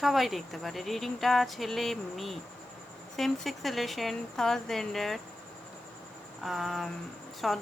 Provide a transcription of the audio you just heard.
সবাই দেখতে পারে রিডিংটা, ছেলে মেয়ে, same sex relation, third gender.